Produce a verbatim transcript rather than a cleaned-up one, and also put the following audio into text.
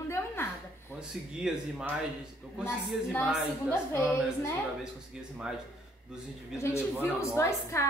Não deu em nada. Consegui as imagens, eu consegui as Na- na segunda imagens das câmeras, na vez, né? segunda vez consegui as imagens dos indivíduos A gente viu levando a os dois moto. caras.